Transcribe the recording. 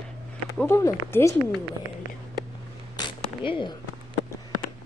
We're going to Disneyland. Yeah.